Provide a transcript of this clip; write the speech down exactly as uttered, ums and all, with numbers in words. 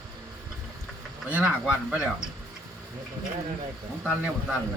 พญานาควันไปแล้ว ของตันแล้วตัน.